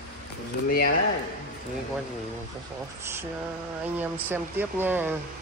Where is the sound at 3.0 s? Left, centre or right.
Centre.